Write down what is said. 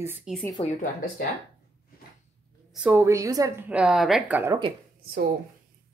It's easy for you to understand. So we'll use a red color. Okay, so.